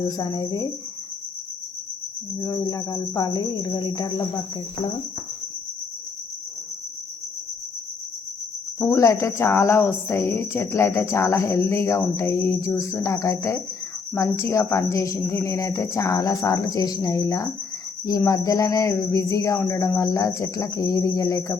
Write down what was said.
Juice అనేది ఇదిగో ఇలా కలపాలి 20 లీటర్ల బకెట్లో. పూలు అయితే చాలా వస్తాయి, చెట్లు అయితే చాలా హెల్తీగా ఉంటాయి. ఈ జ్యూస్ నాకైతే మంచిగా పనిచేసింది. నేనైతే చాలాసార్లు చేసిన ఇలా. ఈ మధ్యలోనే బిజీగా ఉండడం వల్ల చెట్లకి ఏది ఇయ్యలేక.